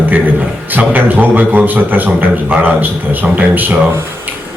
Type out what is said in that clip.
ಅಂತೇನಿಲ್ಲ. ಸಮ್ಟೈಮ್ಸ್ ಹೋಗ್ಬೇಕು ಅನ್ಸುತ್ತೆ, ಸಮ್ಟೈಮ್ಸ್ ಬೇಡ ಅನ್ಸುತ್ತೆ, ಸಮ್ಟೈಮ್ಸ್.